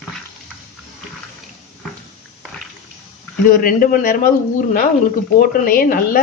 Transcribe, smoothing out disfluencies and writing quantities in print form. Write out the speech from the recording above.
இது ஒரு 2 மணி நேரமாவது ஊறுனா உங்களுக்கு போட்டோன்னே நல்லா.